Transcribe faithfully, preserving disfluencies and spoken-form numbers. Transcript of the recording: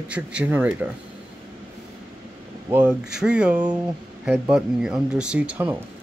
Electric generator. Wugtrio, headbutt in your undersea tunnel.